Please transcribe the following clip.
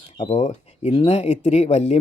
അപ്പോൾ ഇന്ന് ഇത്തിരി വലിയ